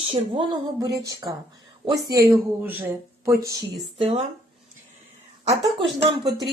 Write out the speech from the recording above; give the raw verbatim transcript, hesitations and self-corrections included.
Червоного бурячка. Ось я його вже почистила. А також нам потрібно.